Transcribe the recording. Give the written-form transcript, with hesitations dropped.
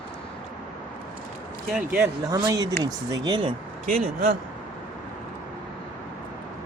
Gel gel, lahana yedireyim size, gelin. Gelin al.